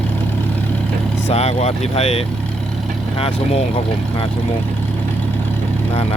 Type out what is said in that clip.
ช้ากว่าที่ไทย 5 ชั่วโมงครับผม 5 ชั่วโมง หน้า